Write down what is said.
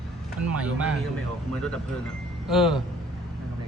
มันใหม่มาก ก็ไม่ออกเหมือนรถดับเพลิงอ่ะ เออ